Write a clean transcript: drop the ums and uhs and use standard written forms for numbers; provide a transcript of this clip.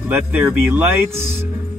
Let there be lights.